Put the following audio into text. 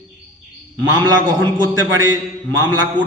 মামলা গ্রহণ করতে পারে, মামলা।